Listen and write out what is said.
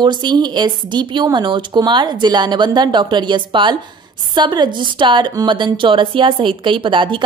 Singh, SDPO Manoj Kumar, जिला निबंधन doctor Yashpal, sub registrar Madan Chaurasia सहित कई पदाधिकारी।